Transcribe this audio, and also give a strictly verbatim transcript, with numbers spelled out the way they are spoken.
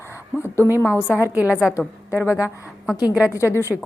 तुम्ही मांसाहार केला जातो. तर बघा, मग किंक्रातीच्या दिवशी.